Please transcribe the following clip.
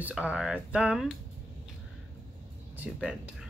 Use our thumb to bend.